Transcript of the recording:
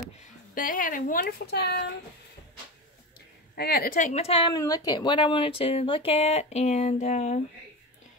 But I had a wonderful time. I got to take my time and look at what I wanted to look at, and